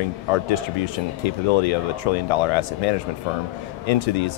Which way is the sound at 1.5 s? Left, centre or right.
Left.